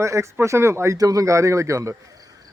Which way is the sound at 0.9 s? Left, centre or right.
Right.